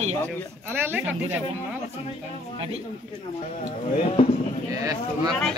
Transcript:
ᱟᱞᱮ ᱠᱟᱹᱴᱤᱡ।